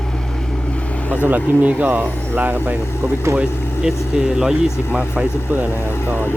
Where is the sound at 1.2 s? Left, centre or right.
Right.